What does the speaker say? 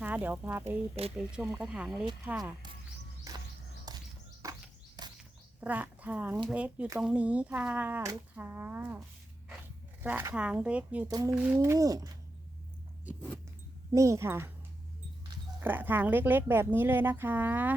เดี๋ยวพาไปชมกระถางเล็กค่ะ กระถางเล็กอยู่ตรงนี้ค่ะ ลูกค้า กระถางเล็กอยู่ตรงนี้ นี่ค่ะ กระถางเล็กๆแบบนี้เลยนะคะ